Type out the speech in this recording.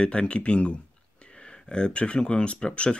timekeepingu. Przed